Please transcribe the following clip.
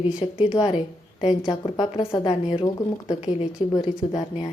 शक्तीद्वारे त्यांच्या कृपाप्रसादाने रोगमुक्त केल्याची बरीच उदाहरणे आहेत.